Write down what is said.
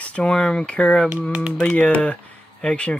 Storm Caribbean action